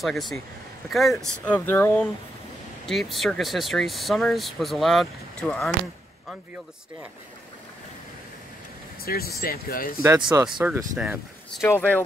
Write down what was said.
Legacy. Because of their own deep circus history, Summers was allowed to unveil the stamp. So here's the stamp, guys. That's a circus stamp. Still available.